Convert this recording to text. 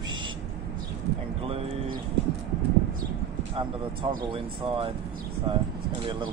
And glue under the toggle inside, so it's going to be a little